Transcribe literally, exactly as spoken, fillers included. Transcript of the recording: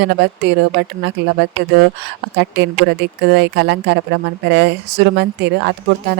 ಜನ ಬತ್ತೆರ್, ಭಟ್ರ್ನಕುಲ್ಲ ಬತ್ತುದು ಕಟ್ಟೆನ್ ಪೂರ ದೆಕ್ಕುದು ಐಕ್ ಅಲಂಕಾರ ಪೂರ ಮನ್ಪೆರೆ ಸುರು ಮಂತೆರ್. ಆತ್ ಪೊರ್ತಾನಗ.